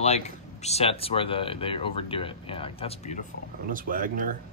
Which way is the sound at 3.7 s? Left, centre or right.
Right.